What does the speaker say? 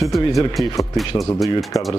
Світові зірки фактично задають кавер.